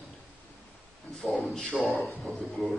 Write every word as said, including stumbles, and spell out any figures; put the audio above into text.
and fallen short of the glory.